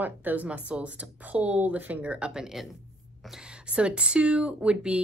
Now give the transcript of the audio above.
Want those muscles to pull the finger up and in. So a 2 would be